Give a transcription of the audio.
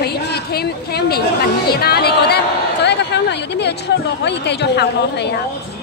拒絕聽民意啦。你覺得作為一個香港人有啲咩出路可以繼續行落去啊？